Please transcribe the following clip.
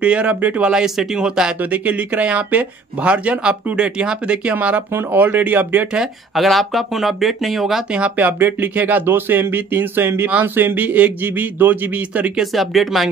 Update वाला ये setting होता है। तो देखिए लिख रहा है यहाँ पे version up to date. यहाँ पे देखिए हमारा phone already update है। अगर आपका फोन अपडेट नहीं होगा तो यहाँ पे अपडेट लिखेगा 200 MB, 300 MB, 500 MB, 1 GB, 2 GB, इस तरीके से अपडेट मांगे।